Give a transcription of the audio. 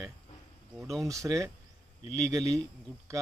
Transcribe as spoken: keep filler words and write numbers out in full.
ଗୋଡାଉନ୍ସରେ illegally ଗୁଟକା।